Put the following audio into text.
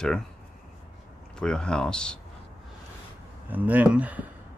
For your house, and then